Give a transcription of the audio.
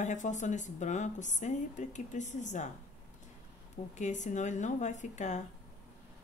Reforçando esse branco sempre que precisar, porque senão ele não vai ficar.